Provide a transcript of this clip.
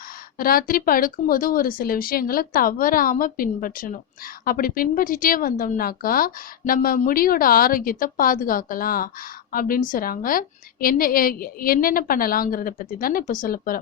ராத்திரி படுக்கும்போது ஒரு சில விஷயங்களை தவறாமல் பின்பற்றணும். அப்படி பின்பற்றிட்டே வந்தோம்னாக்கா நம்ம முடியோட ஆரோக்கியத்தை பாதுகாக்கலாம் அப்படின்னு சொல்கிறாங்க. என்னென்ன பண்ணலாங்கிறத பற்றி தான் இப்போ சொல்ல போகிறோம்.